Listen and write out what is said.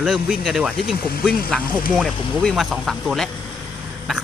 เริ่มวิ่งกันดีกว่าที่จริงผมวิ่งหลัง6โมงเนี่ยผมก็วิ่งมา 2-3 ตัวแล้ว